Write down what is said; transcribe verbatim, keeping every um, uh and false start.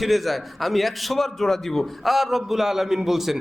ছিঁড়ে যায়, আমি একশো বার জোড়া দিব। আর রব্বুল আলামিন বলছেন।